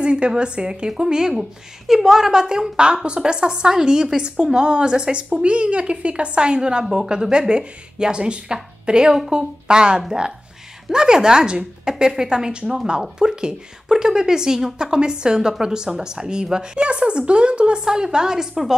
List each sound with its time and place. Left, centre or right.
0.0 s a woman's voice: right